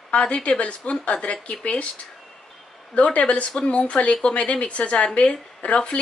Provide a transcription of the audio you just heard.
आधी टेबलस्पून अदरक की पेस्ट, 2 टेबलस्पून मूंगफली को मैंने मिक्सर जार में रफली